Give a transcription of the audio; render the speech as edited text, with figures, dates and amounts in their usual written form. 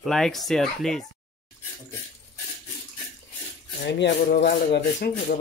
Like, share please. हामी अब रबालो गर्दैछौँ।